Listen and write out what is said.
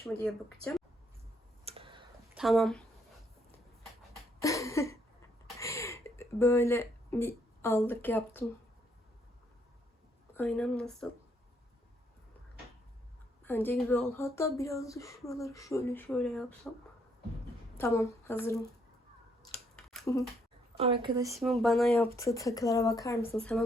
Mı diye bakacağım. Tamam. Böyle bir allık yaptım. Aynam nasıl? Bence güzel oldu. Hatta biraz da şuraları şöyle şöyle yapsam. Tamam, hazırım. Arkadaşımın bana yaptığı takılara bakar mısınız? Hemen.